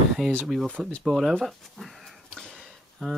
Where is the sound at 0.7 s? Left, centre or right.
Centre.